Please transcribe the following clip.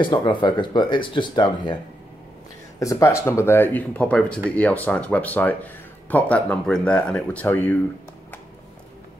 It's not going to focus, but it's just down here. There's a batch number there. You can pop over to the ELScience website, pop that number in there, and it will tell you.